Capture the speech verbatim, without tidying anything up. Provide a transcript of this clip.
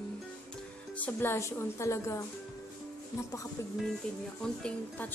Sa blush on talaga, napaka-pigmented niya. Unting touch.